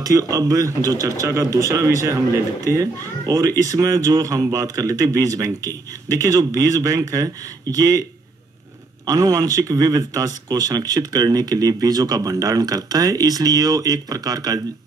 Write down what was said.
साथियों, अब जो चर्चा का दूसरा विषय हम ले लेते हैं और इसमें जो हम बात कर लेते हैं बीज बैंक की। देखिए, जो बीज बैंक है ये आनुवंशिक विविधता को संरक्षित करने के लिए बीजों का भंडारण करता है, इसलिए वो एक प्रकार का